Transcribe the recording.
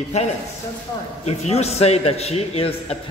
Tenants. That's fine. If you say that she is a